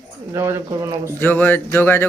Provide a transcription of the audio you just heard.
যোগাযোগ করবেন অবশ্যই। যোগাযোগ।